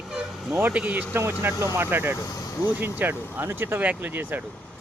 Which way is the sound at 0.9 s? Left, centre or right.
Right.